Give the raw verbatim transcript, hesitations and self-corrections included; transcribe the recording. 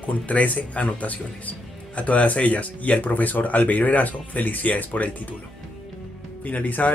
Con trece anotaciones. A todas ellas y al profesor Albeiro Erazo, felicidades por el título. Finalizada.